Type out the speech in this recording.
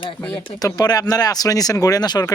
তো পরে আপনারা আশ্রয় নিয়েছেন গড়িয়ানা সরকারি।